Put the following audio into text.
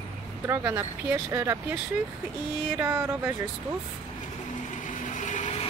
Droga na pieszych i rowerzystów.